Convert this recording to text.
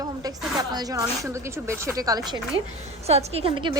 Hometex থেকে আপনাদের জন্য অনেক সুন্দর কিছু বেডশিটের কালেকশন নিয়ে। সো আজকে এখান থেকে।